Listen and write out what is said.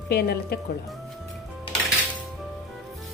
ಪೇನೆಲ್ಲ ತೆಕ್ಕೊಳ್ಳುವ.